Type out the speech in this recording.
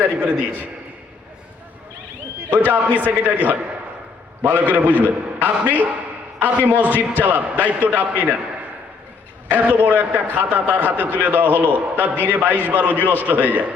করে দিয়েছি। ওইটা আপনি সেক্রেটারি হন, ভালো করে বুঝবেন। আপনি আপনি মসজিদ চালান, দায়িত্বটা আপনি নেন। এত বড় একটা খাতা তার হাতে তুলে দেওয়া হলো, তার দিনে 22 বার অজু নষ্ট হয়ে যায়।